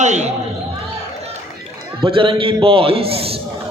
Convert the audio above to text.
Bajrangi boys.